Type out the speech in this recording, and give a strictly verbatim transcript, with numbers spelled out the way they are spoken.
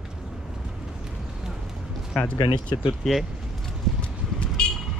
आज गणेश चतुर्थी आहे.